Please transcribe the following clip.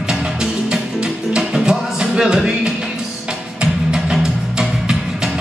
The possibilities.